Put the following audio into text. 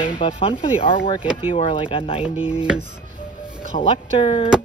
But fun for the artwork if you are like a 90s collector.